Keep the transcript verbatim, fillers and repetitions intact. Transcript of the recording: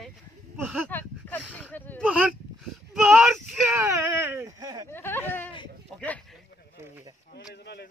Barse. Okay.